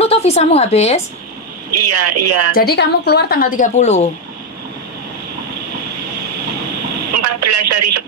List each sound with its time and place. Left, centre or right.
0.0 s a woman's voice: centre
1.7 s speech: right
2.5 s speech: left
7.1 s a sound: right